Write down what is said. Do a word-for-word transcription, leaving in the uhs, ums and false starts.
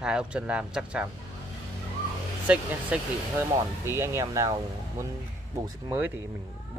Hai ốc chân lam chắc chắn. Xích nhé, xích thì hơi mòn tí, anh em nào muốn bù xích mới thì mình.